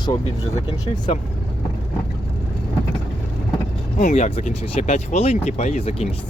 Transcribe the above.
Що, обід вже закінчився. Ну, як закінчився? Ще 5 хвилин, типа, і закінчиться.